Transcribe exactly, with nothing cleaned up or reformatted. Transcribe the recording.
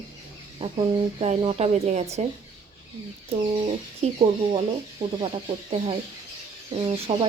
এখন প্রায় নটা বেজে গেছে। তো কী করব বলো, হুটোপাটা করতে হয়। সবাই।